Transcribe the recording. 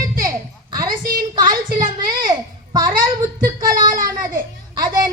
அரசியின் கால் சிலம்பு பரல் முத்துக்களால் ஆனது. அதை